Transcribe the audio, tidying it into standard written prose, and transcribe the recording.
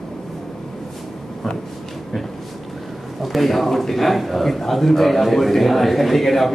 හරි. අපේ එයාපෝට් එක, අපි ආධුනික එයාපෝට් එක. ඒ කියන්නේ.